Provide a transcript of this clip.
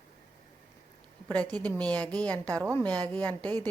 ఇప్పుడైతే ఇది మ్యాగీ అంటారు. మ్యాగీ అంటే ఇది.